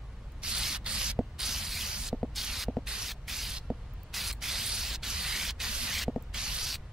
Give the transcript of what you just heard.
(no speech)